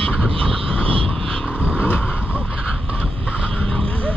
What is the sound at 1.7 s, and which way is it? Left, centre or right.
Vehicle, left.